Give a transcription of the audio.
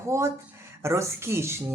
От розкішні.